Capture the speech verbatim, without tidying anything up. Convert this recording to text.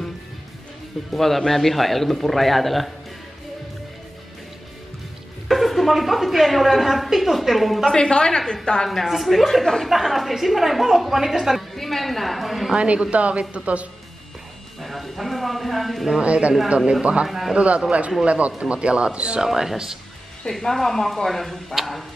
Nyt kuvataan meidän vihaa, kun me purraa jäätelöä. Joskus kun mä olin tosi pieni, oli vähän vitusti lunta. Siis ainakin tänne asti. Siis kun just johonkin tähän asti, sitten mä näin valokuvan itsestäni. Niin mennään. Ai niinku tää on vittu tos. No ei tää nyt on niin paha. Katsotaan, tuleeko mun levottomat jalat jossain vaiheessa. Sitten mä vaan makoilen sun päällä.